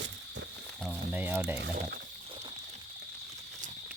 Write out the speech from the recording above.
เอาอันใดเอาได้แล้วครับ